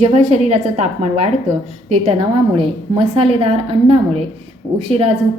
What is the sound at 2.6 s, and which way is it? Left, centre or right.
A woman's voice, right.